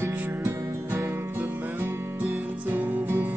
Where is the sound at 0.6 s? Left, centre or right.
Right.